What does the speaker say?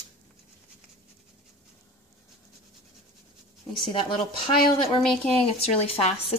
You see that little pile that we're making? It's really fast.